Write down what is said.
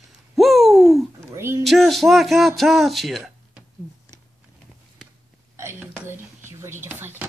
Woo! Just like I taught you. Are you good? You ready to fight?